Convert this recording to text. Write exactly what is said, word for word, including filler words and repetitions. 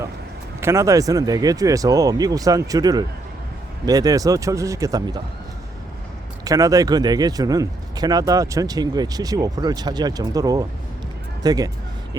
캐나다에서는 네 개 주에서 미국산 주류를 매대에서 철수시켰답니다. 캐나다의 그 네 개 주는 캐나다 전체 인구의 칠십오 퍼센트를 차지할 정도로 되게.